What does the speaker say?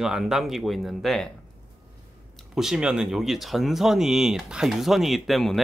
안 담기고 있는데 보시면은 여기 전선이 다 유선이기 때문에.